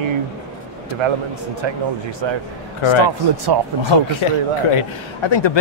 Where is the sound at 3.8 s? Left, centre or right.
Left.